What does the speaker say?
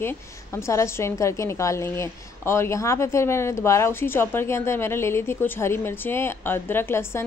हम सारा स्ट्रेन करके निकाल लेंगे। और यहाँ पे फिर मैंने दोबारा उसी चॉपर के अंदर मैंने ले ली थी कुछ हरी मिर्चें, अदरक लहसुन।